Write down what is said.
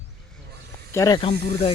કેરે કામ પૂરું થાય.